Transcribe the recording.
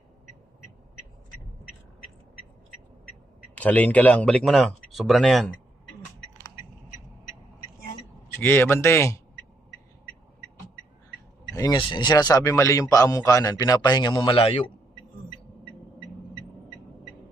Sa lane ka lang. Balik mo na. Sobra na yan. Yan. Sige, abante. Ayun nga, sinasabi mali yung paa mong kanan. Pinapahinga mo malayo.